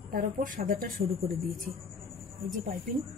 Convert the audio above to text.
তার উপর সাদাটা সরু করে দিয়েছি। এই যে পাইপিং।